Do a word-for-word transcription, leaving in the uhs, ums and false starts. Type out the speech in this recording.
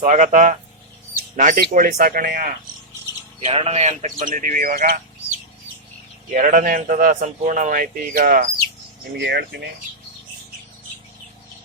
ಸ್ವಾಗತ. ನಾಟಿ ಕೋಳಿ ಸಾಕಣೆಯ ಎರಡನೇ ಹಂತಕ್ಕೆ ಬಂದಿದ್ದೀವಿ ಇವಾಗ. ಎರಡನೇ ಹಂತದ ಸಂಪೂರ್ಣ ಮಾಹಿತಿ ಈಗ ನಿಮಗೆ ಹೇಳ್ತೀನಿ.